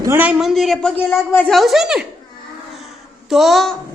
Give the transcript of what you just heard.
ઘણાય મંદિરે પગે લાગવા જાવ છે ને, તો.